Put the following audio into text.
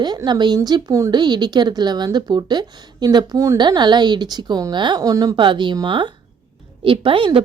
நம்ம இஞ்சி பூண்டு இடிக்கிறதுல வந்து போட்டு இந்த பூண்டை நல்லா இடிச்சுக்கோங்க, ஒன்றும் பாதியுமா. இப்போ இந்த